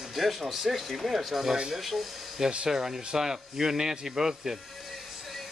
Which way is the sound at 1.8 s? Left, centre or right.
Centre.